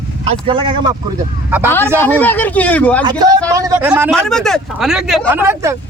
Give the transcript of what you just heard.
আজকে কাকা মাফ করে দেন। আর বাকি যা হুন। ব্যাগের কি হইব আজকে? Money bag. মানি ব্যাগ দে, মানি ব্যাগ দে, মানি ব্যাগ দে।